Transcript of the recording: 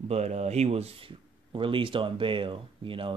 But he was released on bail.